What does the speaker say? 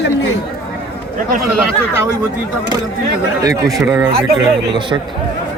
2100 টাকা বিক্রি হয়ে গেল দর্শক।